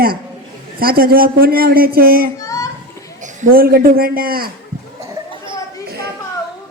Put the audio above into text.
સાચો જવાબ કોને આવડે છે? બોલ ગઢુ ગાંડા.